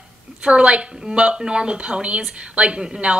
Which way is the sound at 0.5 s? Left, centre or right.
Right.